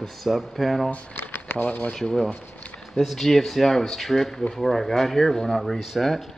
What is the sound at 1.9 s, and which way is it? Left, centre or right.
Speech, centre.